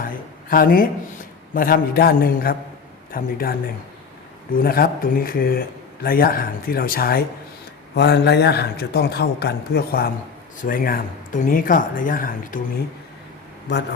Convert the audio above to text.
คราวนี้ มาทำอีกด้านหนึ่งครับทำอีกด้านหนึ่ง ดูนะครับ ตรงนี้คือระยะห่างที่เราใช้ เพราะระยะห่างจะต้องเท่ากันเพื่อความสวยงาม ตรงนี้ก็ระยะห่างอยู่ตรงนี้ วัด